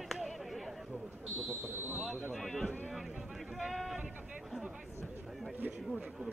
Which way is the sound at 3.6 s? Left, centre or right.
Centre.